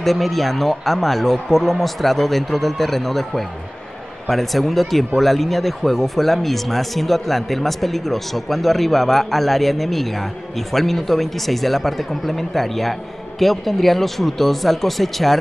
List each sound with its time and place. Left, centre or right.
0.0 s speech: centre